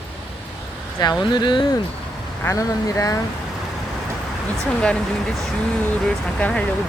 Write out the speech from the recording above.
자, 오늘은 아는 언니랑 이천 가는 중인데 주유를 잠깐 하려고.